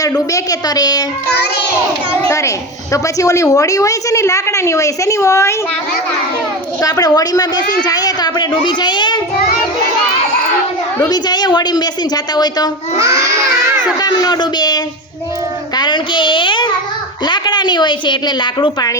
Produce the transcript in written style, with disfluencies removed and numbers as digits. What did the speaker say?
ડૂબે કે તરે? તરે. તો પછી ઓલી હોડી હોય છે ને, લાકડાની હોય, શેની હોય? તો આપણે હોડીમાં બેસીને જઈએ તો આપણે ડૂબી જઈએ? ડૂબી જઈએ હોડીમાં બેસીને જતા હોય તો? શું કામ ન ડૂબે? કારણ કે એ લાકડાની હોય છે, એટલે લાકડું પાણી.